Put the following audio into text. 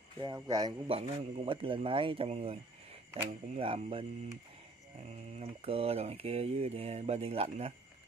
Chứ hôm nay cũng bận, cũng ít lên máy cho mọi người. Tại mình cũng làm bên nông cơ rồi kia với bên điện lạnh đó.